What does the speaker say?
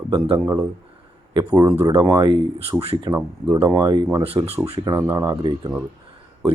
ബന്ധങ്ങൾ എപ്പോഴും ദൃഢമായി സൂക്ഷിക്കണം, ദൃഢമായി മനസ്സിൽ സൂക്ഷിക്കണമെന്നാണ് ആഗ്രഹിക്കുന്നത്.